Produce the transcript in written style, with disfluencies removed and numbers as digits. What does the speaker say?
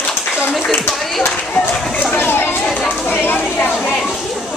So Mrs. Buddy.